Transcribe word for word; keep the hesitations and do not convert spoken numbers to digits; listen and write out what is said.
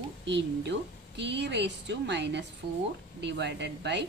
Into T raise to minus four divided by.